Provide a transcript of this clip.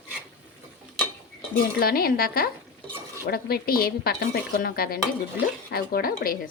దీంట్లోనే ఇందాక ఉడకబెట్టి ఏపి పక్కన పెట్టుకున్నాం కదండి గుడ్లు, అవి కూడా ఇప్పుడు వేసేసుకుందాం.